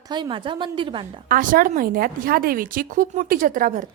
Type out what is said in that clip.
थंय माझा मंदिर बांधा. आषाढ महिन्यात ह्या देवीची खूप मोठी जत्रा भरते.